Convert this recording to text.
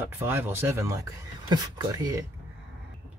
Not 5 or 7 like we've got here.